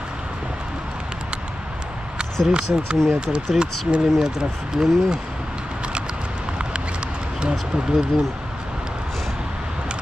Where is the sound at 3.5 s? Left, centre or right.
Centre.